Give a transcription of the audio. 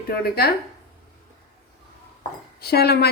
ഇട്ട് കൊടുക്കാം. ശകലം.